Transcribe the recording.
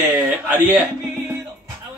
Arié.